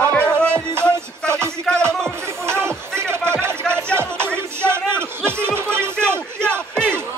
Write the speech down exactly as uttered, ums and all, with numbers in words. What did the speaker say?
Belo Horizonte, só que esse cara não se fudeu. Você quer pagar de gladiador do Rio de Janeiro, no Coliseu, e aí?